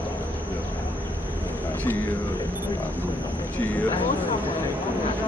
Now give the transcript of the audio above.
Ci.